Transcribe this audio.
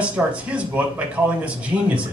Starts his book by calling us geniuses.